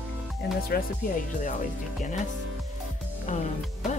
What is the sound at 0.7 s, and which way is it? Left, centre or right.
Speech, left.